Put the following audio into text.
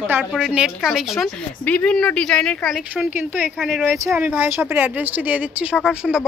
তারপরে net collection, বিভিন্ন ডিজাইনের কালেকশন কিন্তু এখানে রয়েছে। আমি ভাইয়ের শপের অ্যাড্রেসটি দিয়ে দিচ্ছি। সকাল সন্ধ্যা।